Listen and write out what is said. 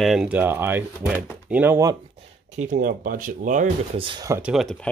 And I went, you know what? Keeping our budget low because I do have to pay.